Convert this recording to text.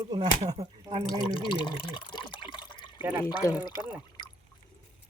હતું ને આને મહિનું દી. જરાક પાણી ઓલું કર ને.